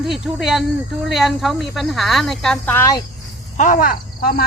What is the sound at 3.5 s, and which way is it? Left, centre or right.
Speech, left.